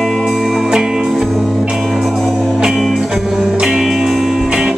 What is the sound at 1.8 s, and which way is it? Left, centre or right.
Music, centre.